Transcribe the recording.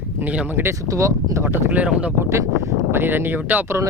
இன்றைக்கி நம்மக்கிட்டே சுற்றுவோம். இந்த வட்டத்துக்குள்ளே ரவுண்டாக போட்டு மதியம் தண்ணியை விட்டு அப்புறம்.